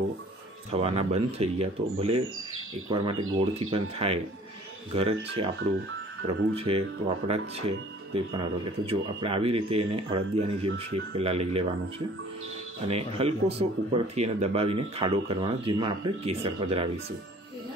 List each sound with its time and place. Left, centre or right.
0.7 s speech: right
4.9 s speech: right
12.8 s speech: right